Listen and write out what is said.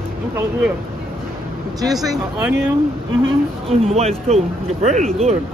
It's so good. Juicy? An onion. Mm-hmm. It's moist too. The bread is good.